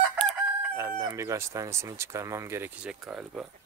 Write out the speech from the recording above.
Elden birkaç tanesini çıkarmam gerekecek galiba.